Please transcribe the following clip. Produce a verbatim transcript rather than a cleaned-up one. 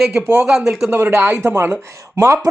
പോകാൻ നിൽക്കുന്നവരുടെ ആയുധമാണ്. മാപ്ര.